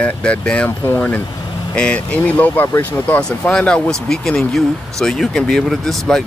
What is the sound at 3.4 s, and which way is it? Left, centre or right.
Speech, centre.